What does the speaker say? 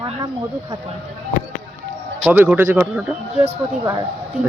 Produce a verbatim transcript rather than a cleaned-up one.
আমার নাম মধু খাতুন। কবে ঘটেছে ঘটনাটা? বৃহস্পতিবার তিন।